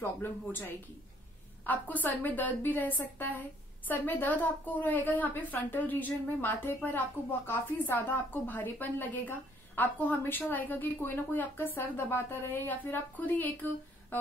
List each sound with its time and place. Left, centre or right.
0.0 s a woman's voice: left